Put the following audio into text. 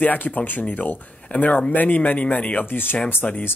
The acupuncture needle. And there are many, many, many of these sham studies.